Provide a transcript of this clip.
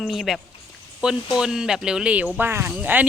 มีแบบ ปนๆแบบเหลวๆบ้างอัน